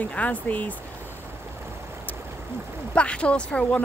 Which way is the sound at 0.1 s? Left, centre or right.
Left.